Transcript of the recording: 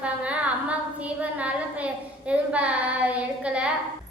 அம்மாவுக்கு ஃபீவர்னால இப்போ எதுவும் எடுக்கலை.